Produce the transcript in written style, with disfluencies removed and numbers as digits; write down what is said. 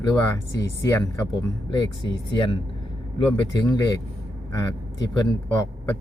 หรือว่าสี่เซียนครับผมเลขสี่เซียน รวมไปถึงเลข ที่เพิ่นออกประ